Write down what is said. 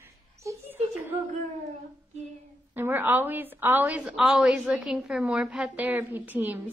She's such a good girl. Yeah. And we're always, always, always looking for more pet therapy teams.